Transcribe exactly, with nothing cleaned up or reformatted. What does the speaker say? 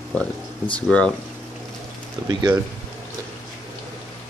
But once they grow up, they'll be good.